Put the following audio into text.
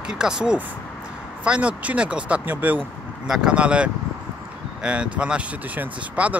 Kilka słów. Fajny odcinek ostatnio był na kanale 12 tysięcy Szpadel.